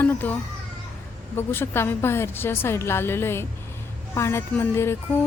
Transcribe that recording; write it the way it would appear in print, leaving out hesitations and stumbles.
होतो. बघू शकता, आम्ही बाहेरच्या साईडला आलेलो आहे. पाण्यात मंदिर आहे खूप.